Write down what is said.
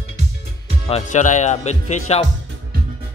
Rồi sau đây là bên phía sau.